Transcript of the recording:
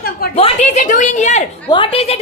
What is it doing here? What is it?